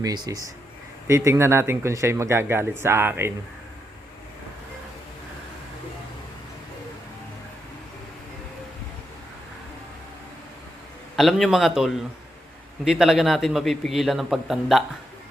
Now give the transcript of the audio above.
Misis. Titingnan natin kung siya'y magagalit sa akin. Alam nyo mga tol, hindi talaga natin mapipigilan ng pagtanda.